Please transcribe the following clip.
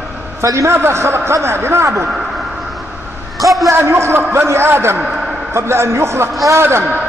فلماذا خلقنا؟ لنعبد. قبل أن يخلق بني آدم، قبل أن يخلق آدم.